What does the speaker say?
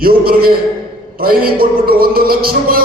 ಯುವಕರಿಗೆ ಟ್ರೈನಿಂಗ್ ಕೊಟ್ಬಿಟ್ಟು 1 ಲಕ್ಷ ರೂಪಾಯಿ.